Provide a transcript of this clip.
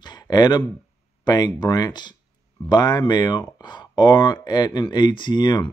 At a bank branch, by mail, or at an ATM.